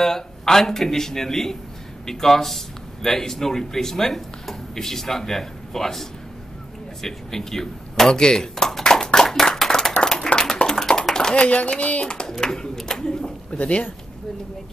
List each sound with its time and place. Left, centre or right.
0.0 s speech: centre
9.1 s clapping: centre
10.0 s a sound: left
11.4 s speech: left
12.3 s speech: left
12.8 s pigeon: left
13.5 s speech: left